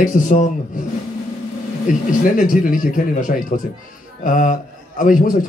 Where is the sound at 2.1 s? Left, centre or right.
Left.